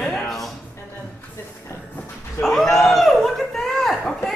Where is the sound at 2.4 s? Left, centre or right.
Centre.